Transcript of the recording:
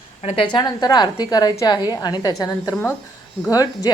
आणि त्याच्यानंतर आरती करायची आहे आणि त्याच्यानंतर मग घट जे.